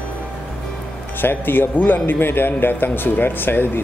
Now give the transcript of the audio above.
Saya 3 bulan di Medan, datang surat, saya.